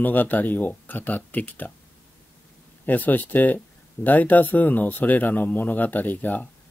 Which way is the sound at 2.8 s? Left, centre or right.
Left.